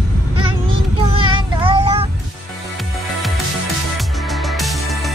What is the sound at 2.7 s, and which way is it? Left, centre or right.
Music, centre.